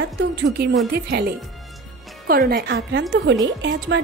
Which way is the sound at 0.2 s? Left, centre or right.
Right.